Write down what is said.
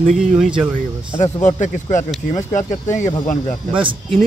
जिंदगी यूं ही चल रही है बस। अच्छा, सुबह उठते किसको याद करते हैं? सीएमएस को याद करते हैं या भगवान को याद करते हैं? बस इन्हीं।